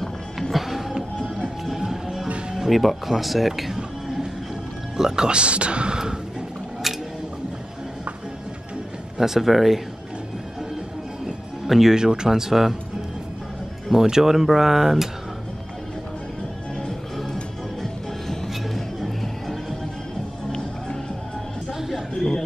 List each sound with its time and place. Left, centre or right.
0.4 s music: centre
2.7 s speech: centre
4.9 s speech: right
5.3 s speech: right
9.2 s speech: centre
11.6 s music: centre
11.9 s speech: right
13.9 s speech: centre
18.9 s music: centre
21.7 s a sound: centre